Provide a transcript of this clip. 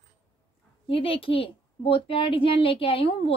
ये देखिए, बहुत प्यारा डिजाइन लेके आई हूँ।